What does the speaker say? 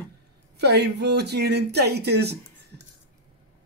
Fame, fortune and taters.